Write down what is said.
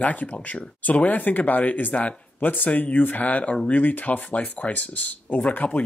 Acupuncture. So the way I think about it is that let's say you've had a really tough life crisis over a couple